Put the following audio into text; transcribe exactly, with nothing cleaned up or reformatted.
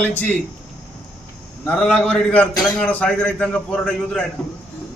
నుంచి నర్రరాఘవరెడ్డి గారు తెలంగాణ సాయుధ రైతాంగ పోరాట యోధుడు ఆయన.